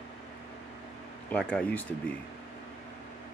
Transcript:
Like I used to be.